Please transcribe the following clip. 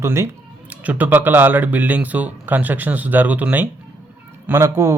ఉంటుంది. చుట్టుపక్కల already buildings, constructions జరుగుతున్నాయి. మనకు.